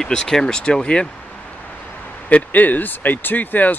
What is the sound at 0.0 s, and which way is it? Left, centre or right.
Speech, centre.